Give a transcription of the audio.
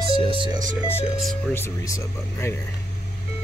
Yes, yes, yes, yes. Where's the reset button? Right here.